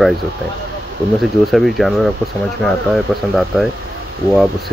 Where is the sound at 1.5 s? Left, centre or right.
Centre.